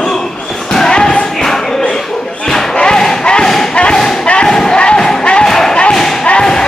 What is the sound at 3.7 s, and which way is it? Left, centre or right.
Thump, left.